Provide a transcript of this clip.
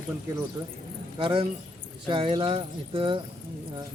पण केलं होतं, कारण शाळेला इथं.